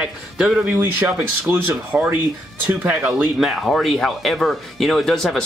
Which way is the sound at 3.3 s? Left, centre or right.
Centre.